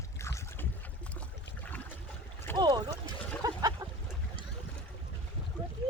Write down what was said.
โอ้ลูก